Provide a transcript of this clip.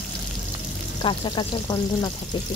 কাঁচা কাঁচা গন্ধ না থাকে।